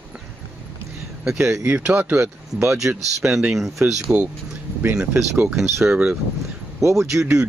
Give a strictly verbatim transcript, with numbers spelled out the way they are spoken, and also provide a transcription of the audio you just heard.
Okay, you've talked about budget spending, physical, being a fiscal conservative. What would you do